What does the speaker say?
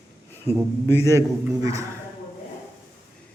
Gukbidé, gukbidé.